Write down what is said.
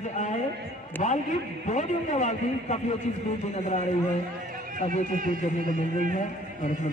आए बॉल की बहुत ही उम्दा बॉल थी, काफी अच्छी स्पीड भी नजर आ रही है, काफी अच्छी स्पीड देखने को मिल रही है और।